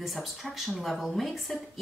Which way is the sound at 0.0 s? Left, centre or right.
Centre.